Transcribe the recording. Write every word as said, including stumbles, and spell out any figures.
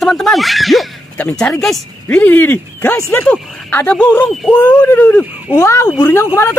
Teman-teman, yuk kita mencari guys. Widih, widih, guys, lihat tuh, ada burung. Waduh, wow, burungnya mau kemana tuh?